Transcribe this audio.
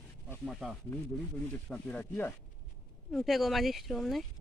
Olha como tá lindo, lindo, lindo esse canteiro aqui, ó. Não pegou mais estrume, né?